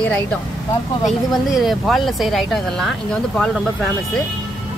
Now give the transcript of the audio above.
செய்கிற ஐட்டம் இது வந்து பாலில் செய்கிற ஐட்டம் இதெல்லாம். இங்கே வந்து பால் ரொம்ப ஃபேமஸ்ஸு.